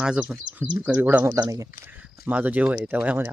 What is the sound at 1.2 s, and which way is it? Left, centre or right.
Speech, right.